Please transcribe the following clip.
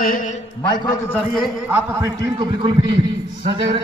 Micro के जरिए आप अपनी टीम को बिल्कुल भी सजग।